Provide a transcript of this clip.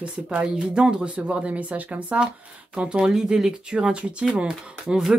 C'est pas évident de recevoir des messages comme ça. Quand on lit des lectures intuitives, on veut